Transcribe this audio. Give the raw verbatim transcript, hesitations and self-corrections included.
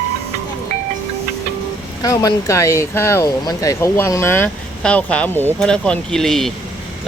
ข้าวมันไก่ข้าวมันไก่เขาวังนะ ข้าวขาหมูพระนครคีรี